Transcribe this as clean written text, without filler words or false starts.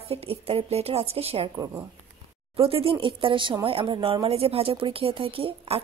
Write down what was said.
Perfect ইফতারের platter আজকে share করব। প্রতিদিন ইফতারের সময় আমরা নর্মালি যে ভাজাপুরি খেয়ে থাকি, আর